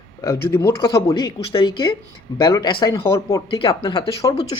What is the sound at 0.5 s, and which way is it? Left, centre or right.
Speech, centre.